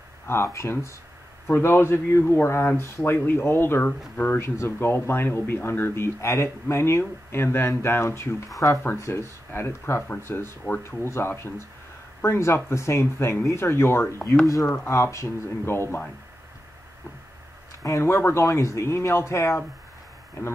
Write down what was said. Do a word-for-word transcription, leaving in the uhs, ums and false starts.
Options. For those of you who are on slightly older versions of GoldMine, it will be under the Edit menu and then down to Preferences, Edit Preferences, or Tools Options. Brings up the same thing. These are your user options in GoldMine. And where we're going is the Email tab, and the